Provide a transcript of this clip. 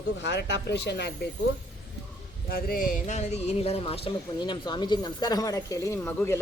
Heart operation ಆಗಬೇಕು. ಆದರೆ ನಾನು ಏನಿಲ್ಲ, ನಮ್ಮ ಆಶ್ರಮಕ್ಕೆ ಬನ್ನಿ, ನಮ್ಮ ಸ್ವಾಮೀಜಿಗೆ ನಮಸ್ಕಾರ ಮಾಡೋಕ್ಕೆ ಹೇಳಿ, ನಿಮ್ಮ ಮಗುಗೆಲ್ಲ.